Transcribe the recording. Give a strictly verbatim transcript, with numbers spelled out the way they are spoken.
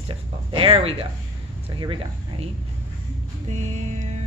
Difficult. There we go. So here we go. Ready? There.